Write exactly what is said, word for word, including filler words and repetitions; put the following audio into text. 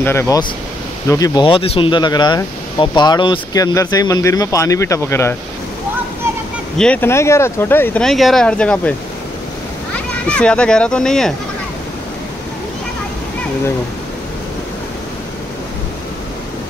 अंदर है बॉस, जो कि बहुत ही सुंदर लग रहा है। और पहाड़ों के अंदर से ही मंदिर में पानी भी टपक रहा है। ये इतना ही गहरा छोटे, इतना ही गहरा है हर जगह पे, इससे ज़्यादा गहरा तो नहीं है। ये देखो।